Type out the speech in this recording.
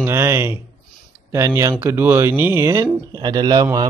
Dan yang kedua ini kan adalah.